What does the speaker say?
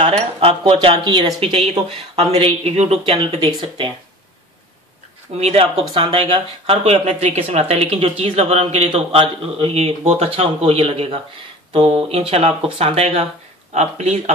है। आपको अचार की ये रेसिपी चाहिए तो आप मेरे यूट्यूब चैनल पे देख सकते हैं। उम्मीद है आपको पसंद आएगा। हर कोई अपने तरीके से बनाता है, लेकिन जो चीज़ लवर है उनके लिए तो आज ये बहुत अच्छा उनको ये लगेगा। तो इंशाल्लाह आपको पसंद आएगा। आप प्लीज़।